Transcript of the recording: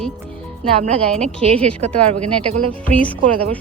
না, আমরা জানি না খেয়ে শেষ করতে পারবো কিনা, এটাগুলো ফ্রিজ করে দেবো।